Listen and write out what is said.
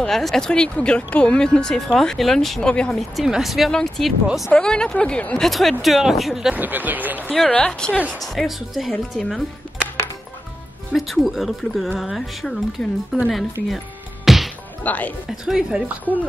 Jeg tror de gikk på grupperom uten å si ifra i lunsjen, og vi har midttime, så vi har lang tid på oss. Og da går vi ned på lagunen. Jeg tror jeg dør av kulde. Jeg begynte å grine. Gjør du det? Kult. Jeg har sittet hele timen med to øreplugger i øret, selv om kun den ene fungerer. Nei. Jeg tror vi er ferdig på skolen.